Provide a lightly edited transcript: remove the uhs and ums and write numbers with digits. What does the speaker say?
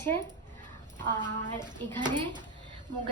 আর এখানে।